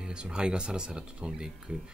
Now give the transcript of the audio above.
その灰がサラサラと飛んでいく。